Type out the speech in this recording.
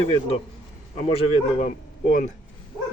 Видно, а може, видно вам он.